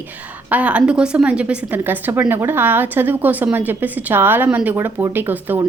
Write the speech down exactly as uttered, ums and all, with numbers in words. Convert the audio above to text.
అందుకోసం అని చెప్పేసి తను కష్టపడినా కూడా ఆ చదువు కోసం అని చెప్పేసి చాలామంది కూడా పోటీకి వస్తూ ఉంటారు.